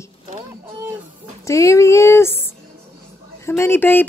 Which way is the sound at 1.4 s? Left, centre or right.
Centre.